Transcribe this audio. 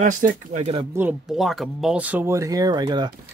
Plastic. I got a little block of balsa wood here. I got a